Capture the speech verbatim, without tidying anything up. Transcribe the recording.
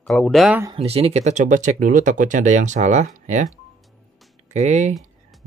Kalau udah, di sini kita coba cek dulu, takutnya ada yang salah ya. Oke.